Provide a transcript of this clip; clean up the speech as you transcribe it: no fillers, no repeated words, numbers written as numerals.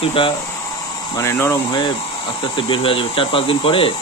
এটা মানে নরম হয়ে আস্তে আস্তে বের হয়ে যাবে 4-5 দিন পরে।